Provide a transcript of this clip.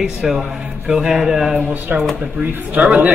So go ahead and we'll start with a brief. Start with Nick.